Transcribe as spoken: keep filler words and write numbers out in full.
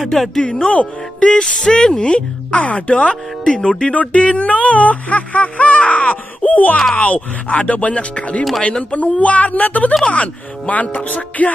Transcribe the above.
Ada dino. Di sini ada dino, dino, dino. Hahaha. Wow, ada banyak sekali mainan penuh warna, teman-teman. Mantap sekali.